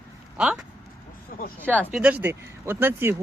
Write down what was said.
А? Сейчас, підожди. От на ці.